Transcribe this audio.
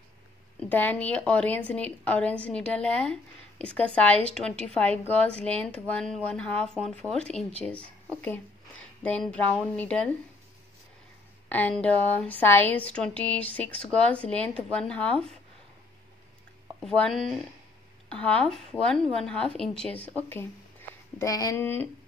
Then ये orange needle है, इसका size 25 gauge, length 1 1/2 1/4 inches. Okay, then brown needle and size 26 gauge, length 1/2 1/2 1 1/2 inches. Okay, then.